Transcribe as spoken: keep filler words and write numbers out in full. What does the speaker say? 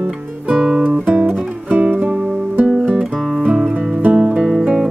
(no speech)